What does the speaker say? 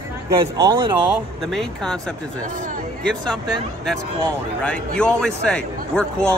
Guys, all in all, the main concept is this. Give something that's quality, right? You always say, we're quality.